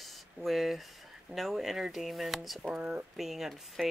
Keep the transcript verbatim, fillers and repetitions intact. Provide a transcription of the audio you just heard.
With no inner demons or being unfazed.